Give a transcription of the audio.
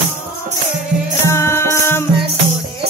मेरे राम। थोड़े।